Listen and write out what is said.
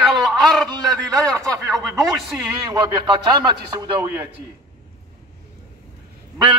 الأرض الذي لا يرتفع ببؤسه وبقتامة سوداويته.